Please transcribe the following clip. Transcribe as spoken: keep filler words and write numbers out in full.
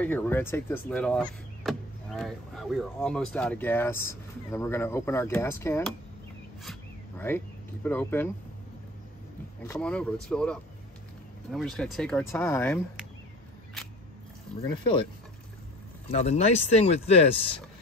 Right here, we're gonna take this lid off. All right, we are almost out of gas. And then we're gonna open our gas can, right? Keep it open and come on over, let's fill it up. And then we're just gonna take our time and we're gonna fill it. Now, the nice thing with this